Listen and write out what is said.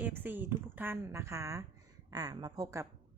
FC ทุกๆท่านนะคะ มาพบกับ